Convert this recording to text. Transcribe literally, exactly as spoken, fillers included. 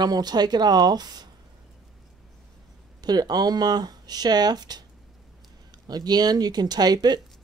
I'm gonna take it off, put it on my shaft. Again, you can tape it.